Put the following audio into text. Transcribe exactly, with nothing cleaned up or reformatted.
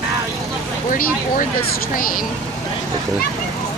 Where do you board this train? Okay.